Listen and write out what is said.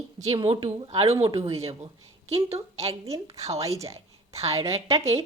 যে মোটু, আরও মোটু হয়ে যাব, কিন্তু একদিন খাওয়াই যায়। থাইরয়েডটাকে।